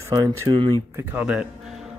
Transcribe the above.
Fine-tunely pick all that